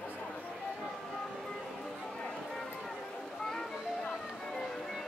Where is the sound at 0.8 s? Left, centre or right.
Centre.